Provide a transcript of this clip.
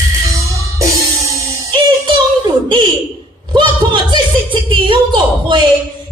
伊讲论理，我看这是一场误会。